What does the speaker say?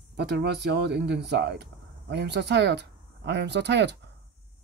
But the rusty old engine sighed, "I am so tired! I am so tired!